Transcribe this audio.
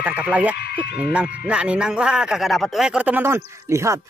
Tangkap lagi ya. Ninang, nah Ninang, wah kakak dapat ekor teman-teman. Lihat.